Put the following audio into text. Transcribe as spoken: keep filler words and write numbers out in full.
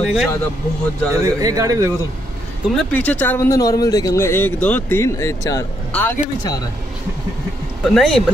ज़्यादा, बहुत ज़्यादा। एक गाड़ी में देखो तुम, तुमने पीछे चार बंदे नॉर्मल देखे होंगे, एक दो तीन एक चार, आगे भी चार है। नहीं।